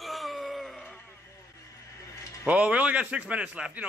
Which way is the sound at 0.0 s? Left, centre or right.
Centre.